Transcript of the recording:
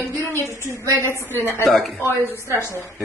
Imbiru nie czuć, czuć mega cytrynę, ale Tak. O Jezu, strasznie.